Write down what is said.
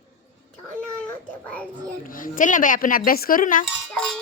चल ना बाई, आपण अभ्यास करू ना.